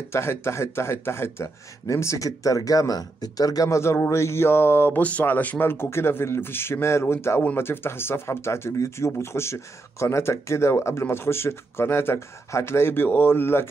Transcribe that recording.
حتة حتة حتة حتة حتة. نمسك الترجمة، الترجمة ضرورية. بصوا على شمالكم كده في الشمال، وانت أول ما تفتح الصفحة بتاعت اليوتيوب وتخش قناتك كده، وقبل ما تخش قناتك هتلاقيه بيقول لك.